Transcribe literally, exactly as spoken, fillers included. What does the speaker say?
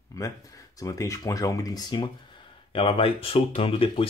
né? Você mantém a esponja úmida em cima, ela vai soltando depois.